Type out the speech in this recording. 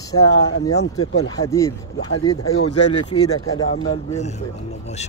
الساعة أن ينطق الحديد، الحديد هيو زي اللي في إيدك هذا عمال بينطق. والله ما شاء.